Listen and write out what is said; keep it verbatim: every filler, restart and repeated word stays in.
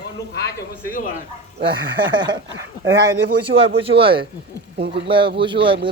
ลูกค้าจะมาซื้อวะ ไม่ใช่นี่ผู้ช่วยผู้ช่วยคุณคุณแม่ผู้ช่วยมือ